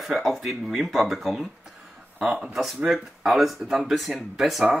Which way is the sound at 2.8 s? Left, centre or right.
Centre.